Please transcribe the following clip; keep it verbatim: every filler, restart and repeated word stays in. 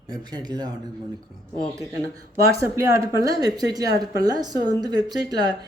வெப்சைட்டில் ஆர்டர் பண்ணிக்கலாம். ஓகே கண்ணா, வாட்ஸ்அப்லேயே ஆர்டர் பண்ணலாம், வெப்சைட்லேயே ஆர்டர் பண்ணலாம். ஸோ வந்து வெப்சைட்டில்.